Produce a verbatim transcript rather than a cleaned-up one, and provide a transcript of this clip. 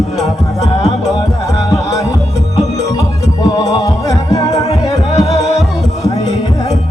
มาดาบ่ได้ บอกให้แล้วให้